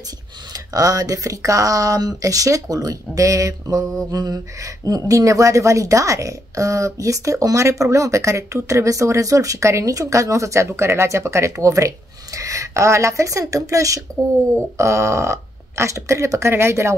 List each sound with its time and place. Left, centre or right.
0.5 s a woman's voice: right